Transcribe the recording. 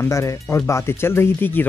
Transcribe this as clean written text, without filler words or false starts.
है। और बातें चल रही थी कि।